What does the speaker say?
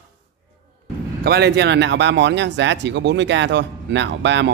Các bác lên cho em là nạo 3 món nhá, giá chỉ có 40k thôi. Nạo 3 món.